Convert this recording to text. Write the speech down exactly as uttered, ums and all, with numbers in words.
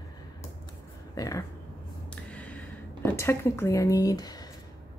There. Now technically I need